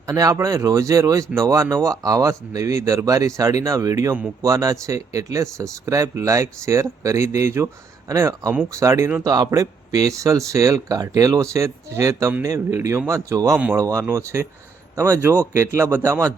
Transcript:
અને આપણે રોજે રોજ નવા નવા આવા નવી દરબારી સાડીના વિડીયો મૂકવાના છે, એટલે subscribe, like, share કરી દેજો. અને અમુક સાડીનો તો આપણે સ્પેશિયલ સેલ કાઢેલો છે, જે તમને વિડીયોમાં જોવા મળવાનો છે. તમે જુઓ કેટલા બધામાં.